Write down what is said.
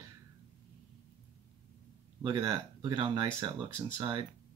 Look at that. Look at how nice that looks inside.